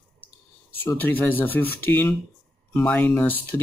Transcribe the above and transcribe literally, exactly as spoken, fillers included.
So three five is fifteen minus three.